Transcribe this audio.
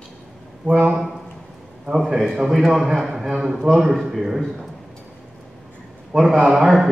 Well, okay, so we don't have to handle floater spheres. What about our